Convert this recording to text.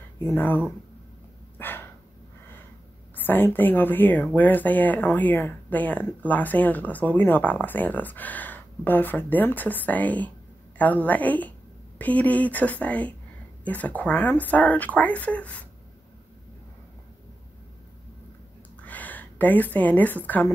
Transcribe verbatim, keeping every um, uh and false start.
You know, same thing over here. Where is they at on here? They in Los Angeles. Well, we know about Los Angeles. But for them to say, L A P D to say it's a crime surge crisis, they saying this is coming.